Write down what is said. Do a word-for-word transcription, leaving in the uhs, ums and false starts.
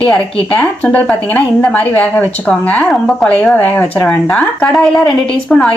இறக்கிட்டேன். சுண்டல் பார்த்தீங்கன்னா இந்த மாதிரி வேக வச்சுக்கோங்க. ரொம்ப குறைவா வேக வச்சிட வேண்டாம். கடாயில ரெண்டு டீஸ்பூன் ஆயில்.